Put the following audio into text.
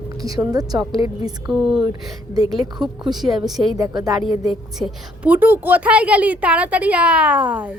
কি সুন্দর chocolate biscuit, দেখলে খুব খুশি হবে। সেই দেখো দাঁড়িয়ে দেখছে। পুটু কোথায় গেলি, তাড়াতাড়ি আয়।